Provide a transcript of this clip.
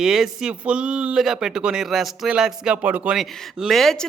AC ఫుల్గా పెట్టుకొని rest రిలాక్స్గా పడుకొని లేచి.